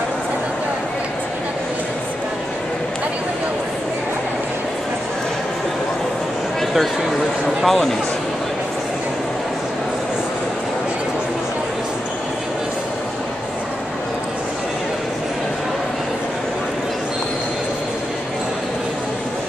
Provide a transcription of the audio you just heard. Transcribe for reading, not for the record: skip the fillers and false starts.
The 13 original colonies.